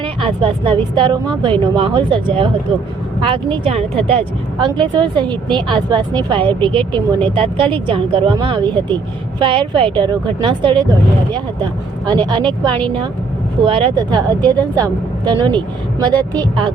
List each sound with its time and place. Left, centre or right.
0.0 s a woman's voice: centre